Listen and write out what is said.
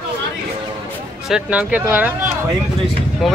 सेठ, नाम क्या तुम्हारा? फहीम कुरैशी।